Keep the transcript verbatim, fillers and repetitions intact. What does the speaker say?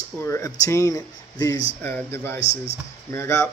Or obtain these uh, devices. I mean, I got